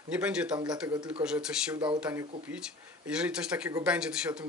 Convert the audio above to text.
Nie będzie tam dlatego tylko, że coś się udało tanio kupić. Jeżeli coś takiego będzie, to się o tym